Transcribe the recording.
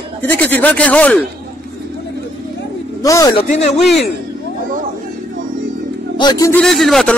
Tienes que silbar que es gol. No, lo tiene Will. Ay, ¿quién tiene el silbato?